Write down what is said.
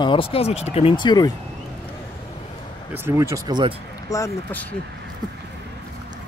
Рассказывай, что-то комментируй, если будет что сказать. Ладно, пошли.